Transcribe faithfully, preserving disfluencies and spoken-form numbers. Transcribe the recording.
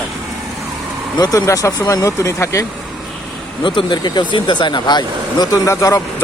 নতুনরা সবসময় নতুনই থাকে, নতুনদেরকে কেউ চিনতে চায় না ভাই। নতুনরা জড়।